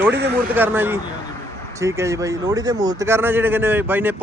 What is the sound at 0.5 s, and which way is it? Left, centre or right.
A man's voice, centre.